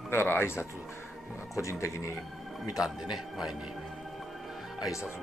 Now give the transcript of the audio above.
だから挨拶、個人的に見たんでね、前に挨拶。